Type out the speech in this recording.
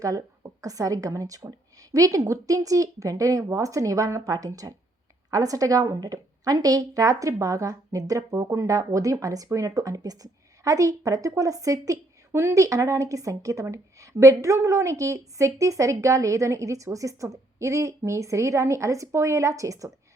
ఒక్కసారి గమనించుకోండి. వీటిని గుర్తించి వెంటనే వాస్తు నివారణ పాటించాలి. అలసటగా ఉండటం అంటే రాత్రి బాగా నిద్రపోకుండా ఉదయం అలసిపోయినట్టు అనిపిస్తుంది. అది ప్రతికూల శక్తి ఉంది అనడానికి సంకేతం అండి. బెడ్రూమ్లోనికి శక్తి సరిగ్గా లేదని ఇది సూచిస్తుంది. ఇది మీ శరీరాన్ని అలసిపోయేలా చేస్తుంది.